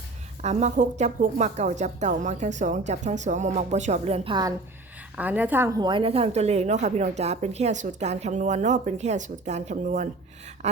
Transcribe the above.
มักหกจับหกมักเก่าจับเก่ามักทั้งสองจับทั้งสองบ่มักบ่ชอบเลื่อนผ่าน แนวทางหวยแนวทางตัวเลขเนาะค่ะพี่น้องจ๋าเป็นแค่สูตรการคำนวณเนาะเป็นแค่สูตรการคำนวณ